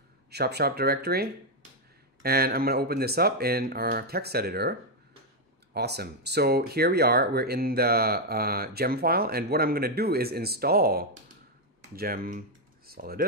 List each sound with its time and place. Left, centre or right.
0.3 s speech: right